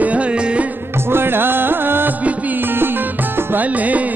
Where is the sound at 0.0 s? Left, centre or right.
Right.